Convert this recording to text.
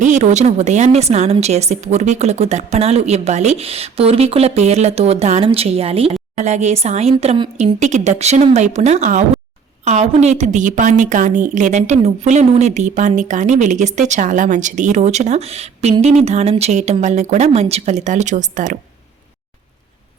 ఈ రోజున ఉదయాన్నే స్నానం చేసి పూర్వీకులకు తర్పణాలు ఇవ్వాలి. పూర్వీకుల పేర్లతో దానం చేయాలి. అలాగే సాయంత్రం ఇంటికి దక్షిణం వైపున ఆవునేతి దీపాన్ని కానీ లేదంటే నువ్వుల నూనె దీపాన్ని కానీ వెలిగిస్తే చాలా మంచిది. ఈ రోజున పిండిని దానం చేయటం వలన కూడా మంచి ఫలితాలు చూస్తారు.